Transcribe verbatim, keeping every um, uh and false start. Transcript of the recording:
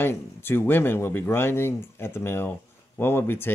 Two women will be grinding at the mill. One will be taking.